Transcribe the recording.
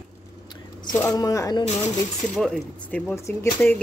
So, ang mga ano nun, vegetable, yung.